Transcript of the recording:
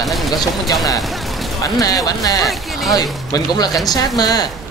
Nó mình có súng bên trong nè. Bắn nè, bắn nè. Thôi, mình cũng là cảnh sát mà.